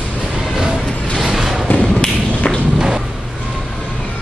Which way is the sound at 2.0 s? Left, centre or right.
Left.